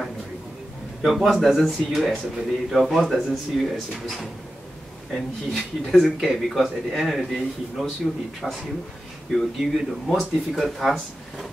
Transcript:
Already. Your boss doesn't see you as a Malay, your boss doesn't see you as a Muslim. And he doesn't care because at the end of the day, he knows you, he trusts you, he will give you the most difficult task.